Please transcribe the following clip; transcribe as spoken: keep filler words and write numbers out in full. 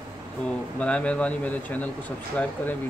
तो बराए मेहरबानी मेरे चैनल को सब्सक्राइब करें।